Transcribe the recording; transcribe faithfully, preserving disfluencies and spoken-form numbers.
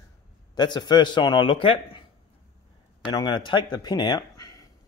That's the first sign I look at. Then I'm gonna take the pin out.